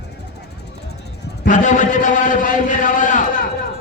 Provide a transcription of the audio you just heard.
10వ జత వారు బయలుదేరి రావాలా?